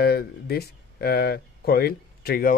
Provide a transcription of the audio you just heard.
this coil trigger.